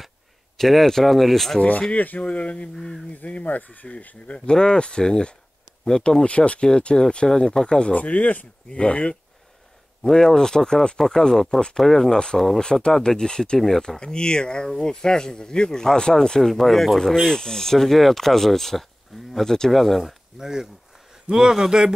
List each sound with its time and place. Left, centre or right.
0.6 s speech: centre
1.6 s speech: left
2.7 s speech: centre
3.3 s speech: left
4.5 s speech: left
6.2 s speech: left
7.9 s speech: left
8.6 s speech: left
10.0 s speech: centre
13.6 s speech: centre
13.8 s speech: centre
20.3 s speech: centre